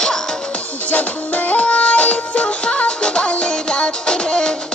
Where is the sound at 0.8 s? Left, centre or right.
Left.